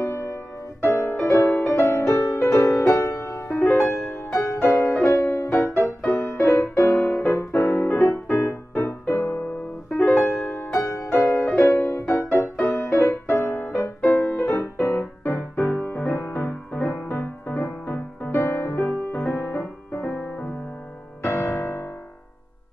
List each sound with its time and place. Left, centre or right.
0.0 s music: left
3.6 s music: left
4.3 s music: left
4.6 s music: left
10.7 s music: left
12.7 s music: left
13.1 s music: left
13.7 s music: left
21.2 s music: left